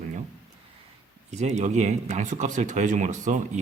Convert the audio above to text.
이제 여기에 양수값을 더해줌으로써 이